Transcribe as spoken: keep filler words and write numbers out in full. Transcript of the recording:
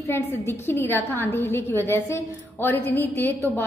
Friends दिख ही नहीं रहा था अंधेरे की वजह से, और इतनी तेज तो।